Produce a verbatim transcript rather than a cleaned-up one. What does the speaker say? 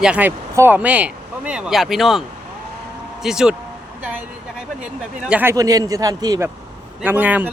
อยากให้พ่อแม่ พ่อแม่บ่ ญาติพี่น้อง ที่สุด อยากให้อยากให้เพิ่นเห็นแบบนี้เนาะ อยากให้เพิ่นเห็นสถานที่แบบงามๆ.